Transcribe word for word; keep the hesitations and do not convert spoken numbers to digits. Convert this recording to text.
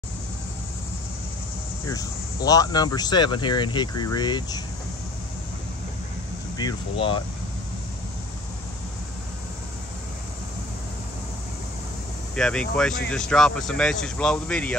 Here's lot number seven here in Hickory Ridge. It's a beautiful lot. If you have any questions, just drop us a message below the video.